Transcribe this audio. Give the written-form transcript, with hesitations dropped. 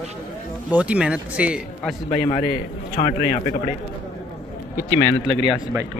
बहुत ही मेहनत से आशीष भाई हमारे छांट रहे हैं यहाँ पे कपड़े। कितनी मेहनत लग रही है आशीष भाई को।